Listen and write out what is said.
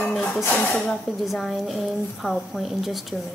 Made this infographic design in PowerPoint in just 2 minutes.